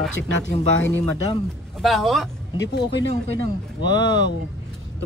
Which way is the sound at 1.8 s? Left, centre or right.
Centre.